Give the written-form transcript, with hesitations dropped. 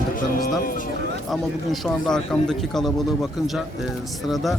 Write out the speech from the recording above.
Ama bugün şu anda arkamdaki kalabalığı bakınca sırada.